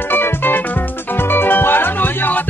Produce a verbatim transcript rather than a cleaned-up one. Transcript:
Mwana.